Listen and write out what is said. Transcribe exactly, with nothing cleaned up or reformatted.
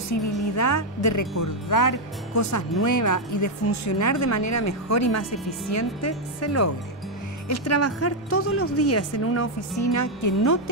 Posibilidad de recordar cosas nuevas y de funcionar de manera mejor y más eficiente se logre. El trabajar todos los días en una oficina que no te